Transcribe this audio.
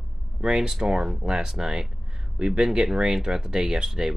Rainstorm last night. We've been getting rain throughout the day yesterday.